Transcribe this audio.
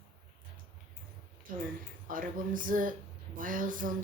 Tamam. Arabamızı bayağı hızlandırdık.